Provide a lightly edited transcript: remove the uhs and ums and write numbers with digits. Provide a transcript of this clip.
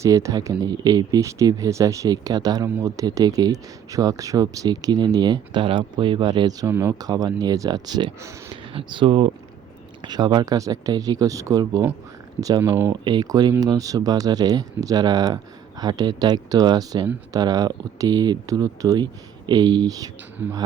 চেয়ে থাকেনি। এই বৃষ্টি ভেজা সেই কাদার মধ্যে থেকেই শাক সবজি কিনে নিয়ে তারা পরিবারের জন্য খাবার নিয়ে যাচ্ছে। সো সবার কাছে একটাই রিকোয়েস্ট করব যেন এই করিমগঞ্জ বাজারে যারা হাটের দায়িত্ব আছেন তারা অতি দ্রুতই এই।